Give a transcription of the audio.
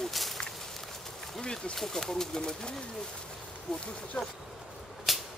Вы видите, сколько порублено деревьев. Вот, мы сейчас.